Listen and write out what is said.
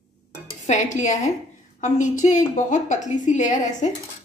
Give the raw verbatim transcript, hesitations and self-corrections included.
फेंट लिया है। हम नीचे एक बहुत पतली सी लेयर ऐसे।